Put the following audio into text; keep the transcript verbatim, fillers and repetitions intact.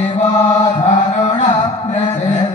धरुणः।